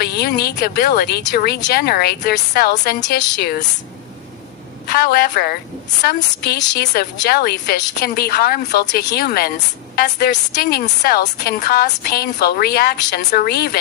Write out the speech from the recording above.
A unique ability to regenerate their cells and tissues. However, some species of jellyfish can be harmful to humans, as their stinging cells can cause painful reactions or even